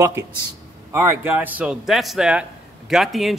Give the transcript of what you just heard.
Buckets. All right, guys, so that's that. Got the engine.